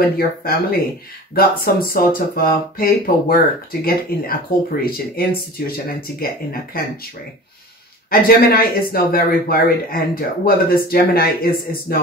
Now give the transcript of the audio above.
And your family got some sort of a paperwork to get in a corporation, institution, and to get in a country. A Gemini is now very worried, and whoever this Gemini is, is now